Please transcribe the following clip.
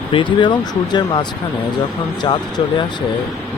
পৃথিবী এবং সূর্যের মাঝখানে যখন চাঁদ চলে আসে।